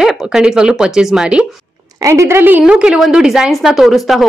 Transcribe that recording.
ಖಂಡಿತವಾಗ್ಲೂ ಪರ್ಚೇಸ್ ಮಾಡಿ. ಅಂಡ್ ಇದರಲ್ಲಿ ಇನ್ನೂ ಕೆಲವೊಂದು ಡಿಸೈನ್ಸ್ ನ ತೋರಿಸ್ತಾ.